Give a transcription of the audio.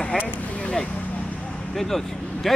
Head and your neck. Then look.